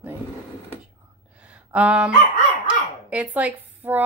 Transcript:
It's like